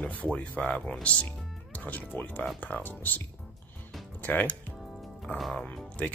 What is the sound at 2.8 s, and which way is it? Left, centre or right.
Speech, left.